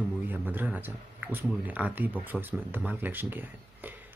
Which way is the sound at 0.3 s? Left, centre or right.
Right.